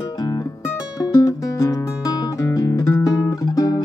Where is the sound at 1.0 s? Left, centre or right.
Left.